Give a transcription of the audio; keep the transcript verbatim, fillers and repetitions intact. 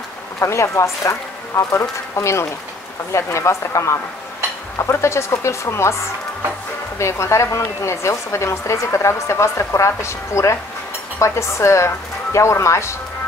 În familia voastră a apărut o minune, în familia dumneavoastră ca mamă. A apărut acest copil frumos, cu binecuvântarea bunului Dumnezeu, să vă demonstreze că dragostea voastră curată și pură poate să dea urmași.